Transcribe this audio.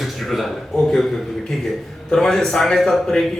62 झालं. Okay okay okay ठीक आहे. तर म्हणजे सांगायचं तात्पर्य की.